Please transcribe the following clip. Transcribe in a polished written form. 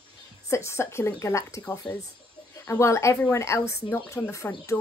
Such succulent galactic offers. And while everyone else knocked on the front door,